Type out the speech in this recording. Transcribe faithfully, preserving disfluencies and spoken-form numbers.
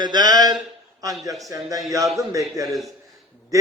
Eder, ancak senden yardım bekleriz.